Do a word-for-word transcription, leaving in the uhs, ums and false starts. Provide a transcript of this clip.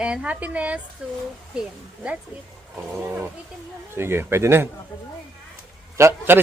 And happiness to him. That's it. Oo. Sige, pwede na yan. Cha- Charis.